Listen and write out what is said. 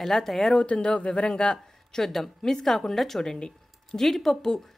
ఎలా తయారవుతుందో వివరంగా చూద్దాం, మిస్ కాకుండా చూడండి. జీడిపప్పు.